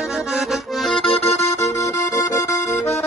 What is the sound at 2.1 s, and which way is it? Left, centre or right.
Accordion, left.